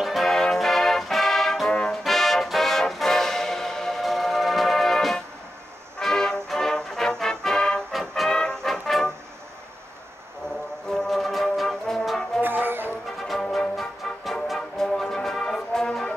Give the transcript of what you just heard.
(no speech)